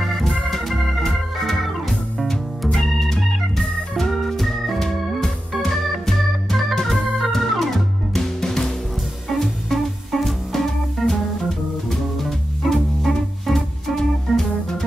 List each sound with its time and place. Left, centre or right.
0.2 s organ: centre
2.7 s organ: centre
6.0 s organ: centre
8.1 s music: centre
9.3 s music: centre